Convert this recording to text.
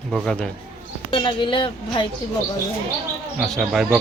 বকা দেয়। না গেলে ভাইকে বকা দেয়। আচ্ছা, ভাই।